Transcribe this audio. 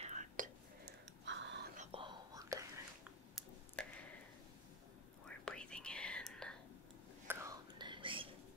Out all the old. We're breathing in calmness.